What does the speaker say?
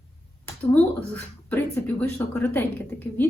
Тому, в принципі, вийшло коротеньке таке відео.